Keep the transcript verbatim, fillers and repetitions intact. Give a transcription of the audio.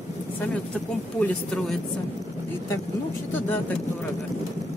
Сами вот в таком поле строятся. И так, ну, вообще-то да, так дорого.